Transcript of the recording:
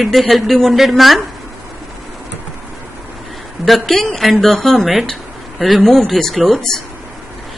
Did they help the wounded man? The king and the hermit removed his clothes.